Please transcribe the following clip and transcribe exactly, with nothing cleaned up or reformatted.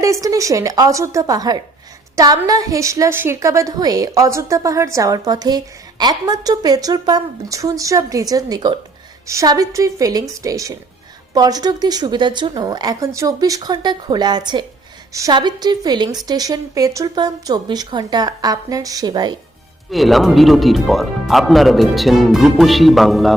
Destination Ayodhya পাহাড়। টামনা, হেসলা, সিরকাবাদ হয়ে অযোধ্যা পাহাড় যাওয়ার পথে একমাত্র পেট্রোল পাম্প ঝুনঝরা ব্রিজের নিকট সাবিত্রী ফিলিং স্টেশন। পর্যটকদের সুবিধার জন্য এখন চব্বিশ ঘন্টা খোলা আছে। Savitri filling station petrol pump চব্বিশ ঘন্টা আপনার সেবায়। এলাম বিরতির পর। আপনারা দেখছেন রূপসী বাংলা।